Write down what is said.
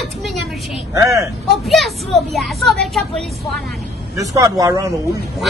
Ntumi nyɛ me hwee. Obi ansuro obiara sɛ ɔbɛtwa police fo ama me. The squad wɔ around o.